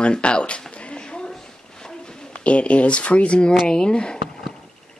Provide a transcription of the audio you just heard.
On out. It is freezing rain.